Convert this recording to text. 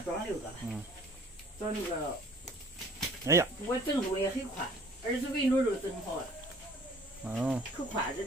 装六个了。嗯。装六个。哎呀。我整东也很快，20分钟就整好了。嗯。可快这。